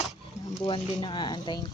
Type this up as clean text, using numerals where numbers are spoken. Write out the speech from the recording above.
Buwan din ang aantayin.